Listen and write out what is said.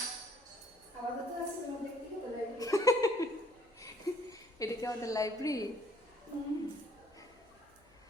আপাতত আছে তোমার ব্যক্তিগত লাইব্রেরি। এটা কি আমাদের লাইব্রেরি?